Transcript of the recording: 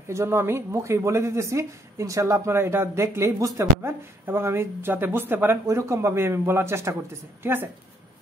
এই জন্য আমি মুখেই বলে দিতেছি, ইনশাল্লাহ আপনারা এটা দেখলেই বুঝতে পারবেন এবং আমি যাতে বুঝতে পারেন ওইরকমভাবে আমি বলার চেষ্টা করতেছি, ঠিক আছে?